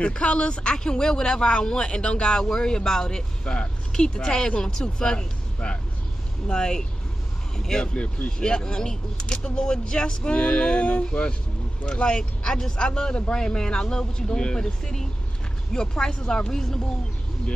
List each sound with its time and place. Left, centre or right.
0.0 s speech: left
7.8 s speech: left